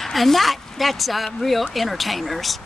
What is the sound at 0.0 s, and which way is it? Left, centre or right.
Speech, centre.